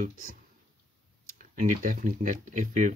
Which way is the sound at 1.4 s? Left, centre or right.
Right.